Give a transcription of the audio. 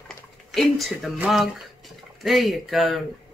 Into the mug. There you go.